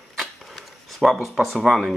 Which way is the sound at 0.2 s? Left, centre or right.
Centre.